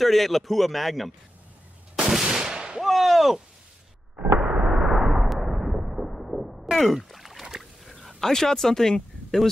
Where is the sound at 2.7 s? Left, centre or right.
Centre.